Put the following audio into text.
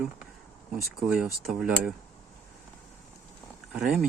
Ось коли я вставляю ремінь.